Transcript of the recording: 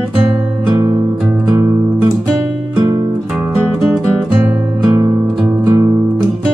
(no speech)